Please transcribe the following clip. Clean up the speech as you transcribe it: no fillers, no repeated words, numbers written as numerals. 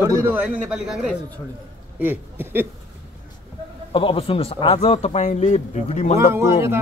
होइन नेपाली काङ्ग्रेस। ए अब सुन्नुहोस्, आज तपाईँले भृकुटी मण्डपको।